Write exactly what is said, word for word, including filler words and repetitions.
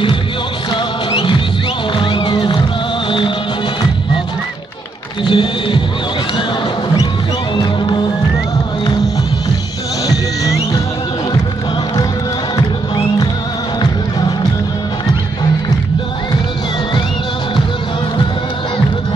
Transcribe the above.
Yoksa yüz dolar bozdurayım. Yüzüğüm yoksa yüz dolar bozdurayım.